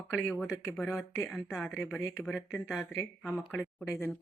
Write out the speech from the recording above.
ಮಕ್ಕಳಿಗೆ ಓದಕ್ಕೆ ಬರುತ್ತೆ ಅಂತ ಆದರೆ, ಬರೆಯೋಕ್ಕೆ ಬರುತ್ತೆ ಅಂತ ಆದರೆ ಆ ಮಕ್ಕಳಿಗೆ ಕೂಡ ಇದನ್ನು.